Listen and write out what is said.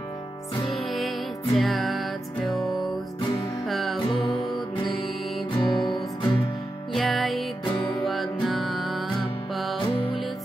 Светят звезды, холодный воздух, я иду одна по улице.